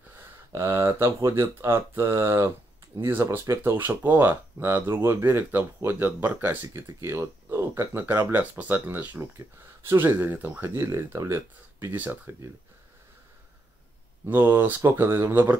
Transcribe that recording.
Там ходит от низа проспекта Ушакова на другой берег, там ходят баркасики такие вот, ну, как на кораблях спасательные шлюпки. Всю жизнь они там ходили, они там лет 50 ходили. Но сколько на